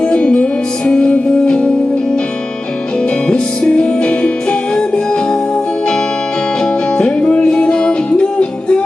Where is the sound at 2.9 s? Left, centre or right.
Centre.